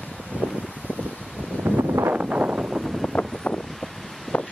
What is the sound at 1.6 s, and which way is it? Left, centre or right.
Wind noise, right.